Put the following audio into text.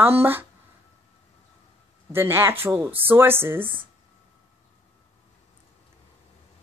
The natural sources.